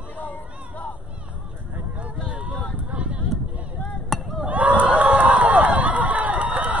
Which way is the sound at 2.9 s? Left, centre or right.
Right.